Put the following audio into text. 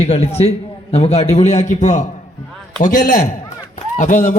കളിച്ച് നമുക്ക് അടിപൊളിയാക്കി പോവാം. ഓക്കെ അല്ലേ? അപ്പൊ.